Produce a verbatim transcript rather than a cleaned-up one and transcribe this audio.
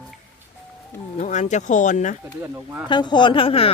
อืมน้องอันจะคอนนะ กระเดือนออกมา ทั้งคอนทั้งหา